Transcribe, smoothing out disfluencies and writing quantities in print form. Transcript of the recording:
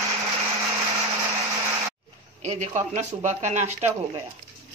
ये देखो अपना सुबह का नाश्ता हो गया।